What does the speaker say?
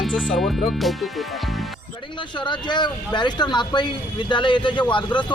सर्वत्र कौतुक होत आहे. गडहिंग्लज शहरात जे बॅरिस्टर नाथ पै विद्यालय येथे जे वादग्रस्त.